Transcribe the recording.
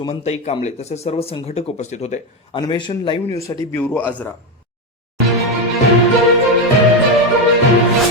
सुमनताई कांबळे तसेच सर्व संघटक उपस्थित होते. अन्वेषण लाईव्ह न्यूजसाठी ब्युरो, आजरा.